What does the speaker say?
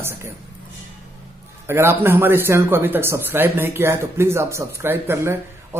सके। अगर आपने हमारे इस चैनल को अभी तक सब्सक्राइब नहीं किया है तो प्लीज आप सब्सक्राइब कर लें। और।